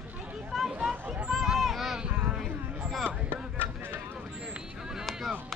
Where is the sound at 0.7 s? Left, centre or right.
Centre.